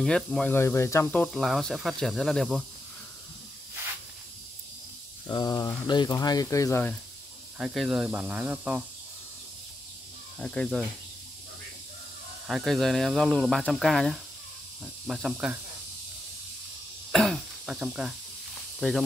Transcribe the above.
Hết mọi người về chăm tốt lá nó sẽ phát triển rất là đẹp luôn. Đây có hai cái cây rời, hai cây rời bản lá rất to. Hai cây rời này em giao lưu là 300k nhé. 300k. 300k. Về cho.